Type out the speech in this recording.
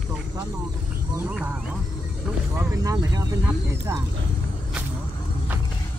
Bên nam này bên nam để ra.